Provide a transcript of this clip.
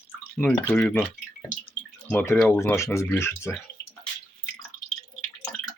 Ну, відповідно, матеріалу значно збільшиться.